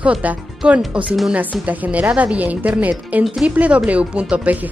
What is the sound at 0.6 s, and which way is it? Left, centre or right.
Speech, right.